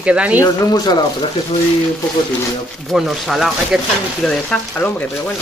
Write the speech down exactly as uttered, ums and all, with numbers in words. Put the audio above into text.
Que Dani... Sí, yo soy muy salado, pero es que soy un poco tímido. Bueno, salado, hay que echarle un kilo de sal al hombre, pero bueno.